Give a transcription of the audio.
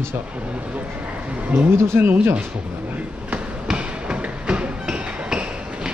車。大江戸線の鬼じゃないですか、これ。